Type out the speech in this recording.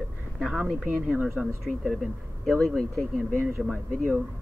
Now, how many panhandlers on the street that have been illegally taking advantage of my video